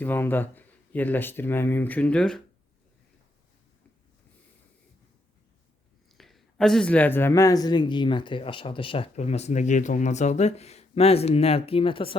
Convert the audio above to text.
Divanda yerləşdirmək mümkündür. Əziz izləyicilər, mənzilin qiyməti aşağıda şərh bölməsində qeyd olunacaqdır. Mənzil nəqd qiymətə.